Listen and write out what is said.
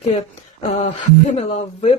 Вимила,